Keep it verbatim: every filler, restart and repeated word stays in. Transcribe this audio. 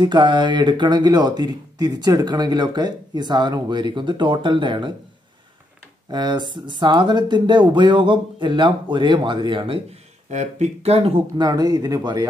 എടുക്കണമെങ്കിലോ തിരി തിരിച്ചെടുക്കണമെങ്കിലോ ഒക്കെ ഈ സാധനം ഉപകരിക്കും. ഇത് ടോട്ടലിന്റെ ആണ്. സാധനത്തിന്റെ ഉപയോഗം എല്ലാം ഒരേ മാതിരിയാണ്. പിക്ക് ആൻഡ് ഹുക്ക് എന്നാണ് ഇതിന് പറയുക.